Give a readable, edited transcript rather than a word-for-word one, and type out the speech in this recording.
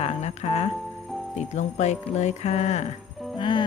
างนะคะ ติดลงไปเลยค่ะ